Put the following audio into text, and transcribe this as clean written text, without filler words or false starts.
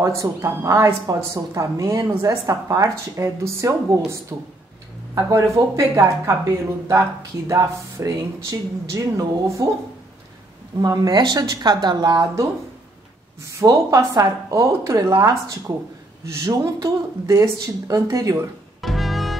Pode soltar mais, pode soltar menos, esta parte é do seu gosto. Agora eu vou pegar cabelo daqui da frente de novo, uma mecha de cada lado. Vou passar outro elástico junto deste anterior.